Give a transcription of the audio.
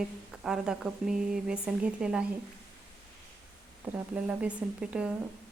एक अर्धा कप मी बेसन घेतलेलं आहे. तर आपल्याला बेसन पीठ.